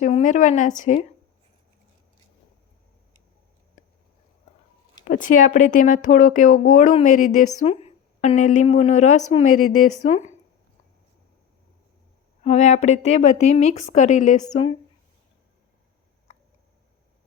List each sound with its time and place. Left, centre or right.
0.0 s speech: left
5.0 s speech: left
6.1 s speech: left
6.3 s speech: left
9.5 s speech: left
10.1 s speech: left
12.4 s speech: left